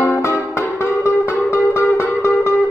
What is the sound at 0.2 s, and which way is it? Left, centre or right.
Music, left.